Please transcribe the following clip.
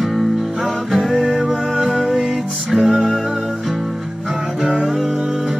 雨はいつか上が。